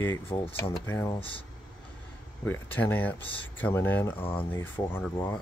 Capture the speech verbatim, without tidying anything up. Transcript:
Eight volts on the panels. We got ten amps coming in on the four hundred watt.